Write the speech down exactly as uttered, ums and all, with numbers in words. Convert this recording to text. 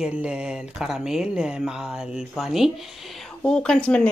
ديال الكراميل مع ال vanille. وكنتمنى.